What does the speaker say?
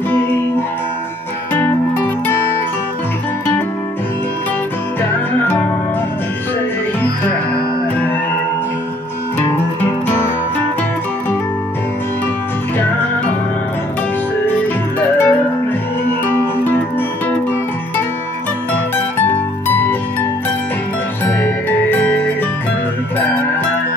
Don't say you cry. Don't say you love me. Say goodbye.